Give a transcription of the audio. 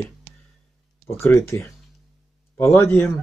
Покрыты палладием.